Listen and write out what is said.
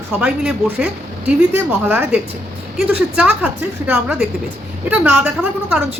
সবাই মিলে বসে টিভিতে মহালয়া দেখছে, কিন্তু সে চা খাচ্ছে সেটা আমরা দেখতে পেয়েছি। এটা না দেখাবার কোনো কারণ ছিল।